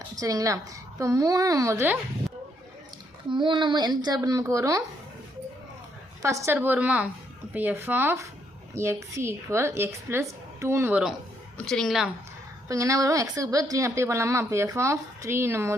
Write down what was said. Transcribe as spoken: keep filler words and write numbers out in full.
சரிங்களா? இப்போ மூணு போது மூணு எந்த சார்பு நமக்கு வரும்? ஃபஸ்ட் சார்பு வருமா? இப்போ f of x equal x plus டூன்னு வரும், சரிங்களா? இப்போ இங்கே என்ன வரும்? எக்ஸுக்கு பதில் த்ரீ அப்ளை பண்ணலாமா? அப்போ எஃப் ஆஃப் த்ரீன்னும்.